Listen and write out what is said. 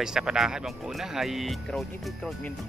សប្តាហ៍ហើយបងប្អូនណាហើយក្រូចនេះគឺក្រូចមាន